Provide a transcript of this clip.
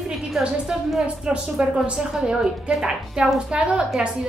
Frikitos, esto es nuestro super consejo de hoy. ¿Qué tal? ¿Te ha gustado? ¿Te ha sido